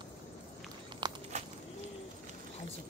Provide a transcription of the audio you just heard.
Haizo.